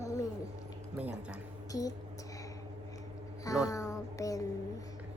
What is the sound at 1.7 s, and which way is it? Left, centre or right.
Speech, centre.